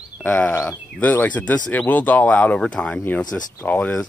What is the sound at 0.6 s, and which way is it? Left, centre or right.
Speech, centre.